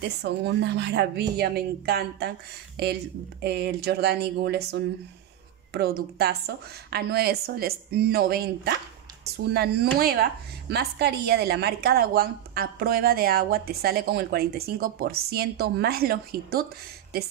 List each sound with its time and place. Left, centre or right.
0.2 s speech: right
3.4 s speech: right